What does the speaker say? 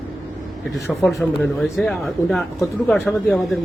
একটি সফল সম্মেলন হয়েছে। আর উনি কতটুকু আশাবাদী আমাদের।